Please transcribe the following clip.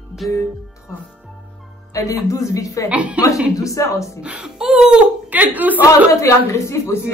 2, 3. Elle est douce vite fait. Moi, j'ai une douceur aussi. Ouh, quelle douceur. Oh, toi, t'es agressif aussi.